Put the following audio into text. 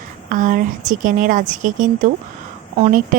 আর চিকেনের আজকে কিন্তু অনেকটা।